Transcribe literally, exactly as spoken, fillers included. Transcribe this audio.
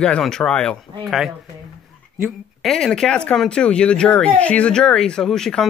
Guys on trial, I am okay? guilty. You and the cat's coming too. You're the jury. She's a jury, so who she comes.